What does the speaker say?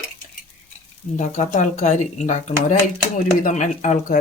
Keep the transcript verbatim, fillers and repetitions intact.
ഉണ്ടാക്കാത്ത ആൾക്കാർ, ഉണ്ടാക്കണവരായിരിക്കും ഒരുവിധം ആൾക്കാർ.